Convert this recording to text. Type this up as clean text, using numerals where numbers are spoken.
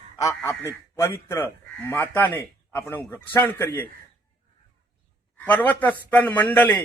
આ આપણી પવિત્ર માતાને આપણે રક્ષણ કરીએ. પર્વત સ્તન મંડલે.